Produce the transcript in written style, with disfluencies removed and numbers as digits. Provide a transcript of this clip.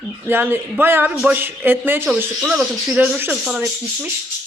Yani bayağı bir baş etmeye çalıştık. Buna bakın, tüylerin uçları falan hep gitmiş.